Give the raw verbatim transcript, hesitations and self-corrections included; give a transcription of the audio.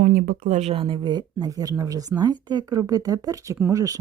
Баклажани ви, навірно, вже знаєте, як робити, а перчик може.